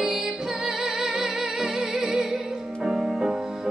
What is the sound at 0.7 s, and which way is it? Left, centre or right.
Music, centre.